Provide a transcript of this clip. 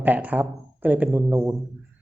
แปะทับก็เลยเป็นนูนๆ